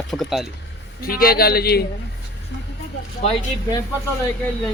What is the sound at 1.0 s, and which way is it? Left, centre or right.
Speech, left.